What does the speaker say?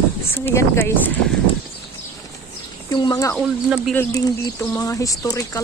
So yan guys, yung mga old na building dito, mga historical.